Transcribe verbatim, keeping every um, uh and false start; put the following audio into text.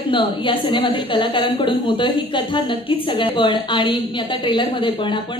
या सिनेमातील कलाकारांकडून होतं. ही कथा नक्कीच सगळ्या पण आणि मी आता ट्रेलरमध्ये पण आपण.